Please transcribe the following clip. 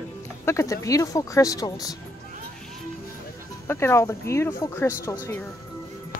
Look at the beautiful crystals. Look at all the beautiful crystals here.